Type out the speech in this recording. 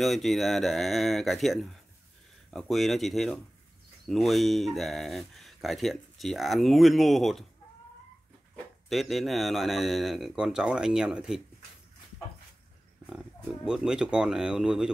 Thôi chỉ là để cải thiện. Ở quê nó chỉ thế thôi, nuôi để cải thiện, chỉ ăn nguyên ngô hột. Tết đến loại này con cháu là anh em lại thịt. Bớt mấy chục con này, nuôi mấy chục.